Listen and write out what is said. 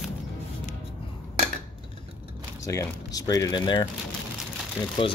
So again, sprayed it in there. I'm gonna close